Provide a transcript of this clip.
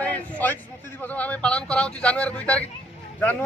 ଶହୀଦ ସ୍ମୃତି ଦିବସ ଭାବେ ପାଳନ କରାଯାଉଛି ଜାନୁଆରୀ 2 ତାରିଖ।